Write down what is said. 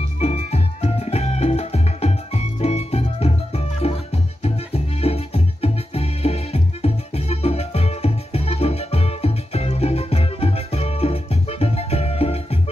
(no speech)